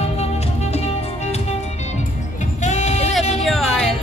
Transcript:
Is it a video or